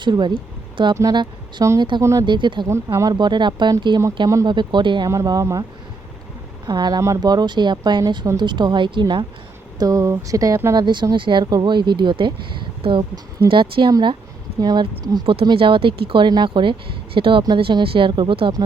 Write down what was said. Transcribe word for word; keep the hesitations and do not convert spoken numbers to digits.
শ্বশুরবাড়ি। তো আপনারা সঙ্গে থাকুন আর দেখতে থাকুন আমার বরের আপ্যায়ন কি কেমনভাবে করে আমার বাবা মা, আর আমার বড় সেই আপ্যায়নে সন্তুষ্ট হয় কি না, তো সেটাই আপনাদের সঙ্গে শেয়ার করব এই ভিডিওতে। তো যাচ্ছি আমরা, আবার প্রথমে যাওয়াতে কি করে না করে সেটাও আপনাদের সঙ্গে শেয়ার করব। তো আপনারা।